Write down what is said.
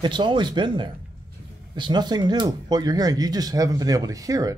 It's always been there. It's nothing new, what you're hearing. You just haven't been able to hear it.